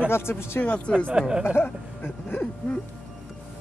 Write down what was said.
Галзуу биш, чи галзуу байсан уу?